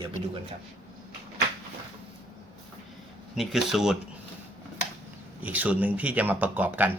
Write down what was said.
ดี๋ยวไปดูกันครับ นี่คือสูตร อีกสูตรหนึ่งที่จะมาประกอบกัน